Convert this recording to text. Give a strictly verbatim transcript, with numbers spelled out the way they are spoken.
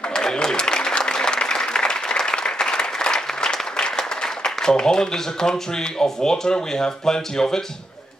Hallelujah. So Holland is a country of water. We have plenty of it.